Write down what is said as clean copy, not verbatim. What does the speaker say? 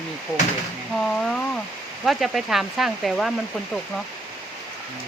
มีโครงเหล็กไง อ๋อ ว่าจะไปถามช่างแต่ว่ามันฝนตกเนาะ